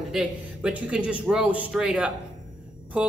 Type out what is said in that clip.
Today, but you can just row straight up. Pull.